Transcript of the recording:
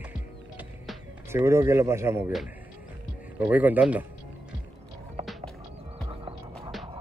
Seguro que lo pasamos bien. Os voy contando.